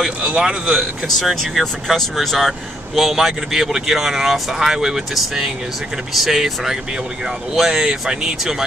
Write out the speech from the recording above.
A lot of the concerns you hear from customers are, well, am I going to be able to get on and off the highway with this thing? Is it going to be safe? And I going to be able to get out of the way if I need to? Am I